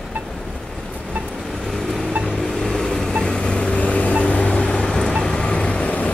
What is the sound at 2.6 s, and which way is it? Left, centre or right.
Vehicle, centre.